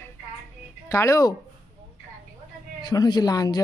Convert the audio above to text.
କାଳୁ ଶୁଣୁଛି ଲାଞ୍ଜ।